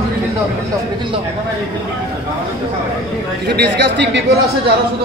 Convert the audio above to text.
কিছু disgusting people আছে যারা শুধু।